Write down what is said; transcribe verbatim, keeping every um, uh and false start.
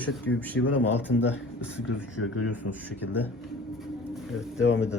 Poşet gibi bir şey var ama altında ısı gözüküyor. Görüyorsunuz şu şekilde. Evet, devam edelim.